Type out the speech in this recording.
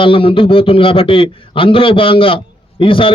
ముందుకు పోతుంది కాబట్టి అందులో భాగంగా ఈసారి.